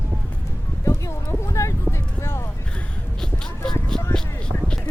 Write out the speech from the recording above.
여기 오면 호날두도 있고요.